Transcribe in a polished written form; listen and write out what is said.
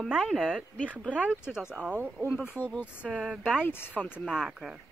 Romeinen die gebruikten dat al om bijvoorbeeld bijt van te maken.